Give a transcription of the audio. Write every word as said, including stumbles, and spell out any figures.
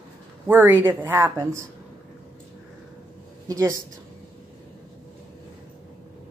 Worried if it happens. You just...